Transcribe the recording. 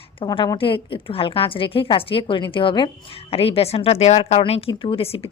তো মোটামুটি একটু হালকা আঁচ রেখেই কাজটিকে করে নিতে হবে। আর এই বেসনটা দেওয়ার কারণেই কিন্তু রেসিপি।